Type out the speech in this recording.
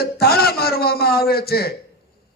તાળા મારવામાં આવે છે.